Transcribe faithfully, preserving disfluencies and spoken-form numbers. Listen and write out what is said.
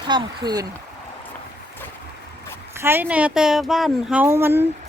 ค่ำคืน ใครแน่แต่บ้านเฮามัน